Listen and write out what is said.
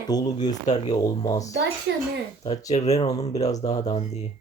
Dolu gösterge olmaz. Dacia ne? Dacia Renault'un biraz daha dandiği.